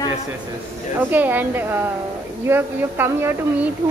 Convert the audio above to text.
Yes. Okay, and you've come here to meet who?